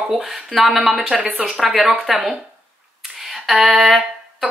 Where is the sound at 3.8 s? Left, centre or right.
Centre.